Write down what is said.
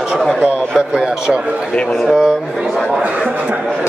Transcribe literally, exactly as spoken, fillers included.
A befolyása.